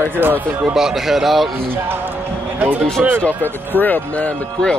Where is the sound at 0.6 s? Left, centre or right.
Centre.